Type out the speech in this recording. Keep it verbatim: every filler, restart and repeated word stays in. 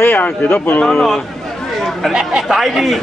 Anche dopo non... No, no. Stai lì.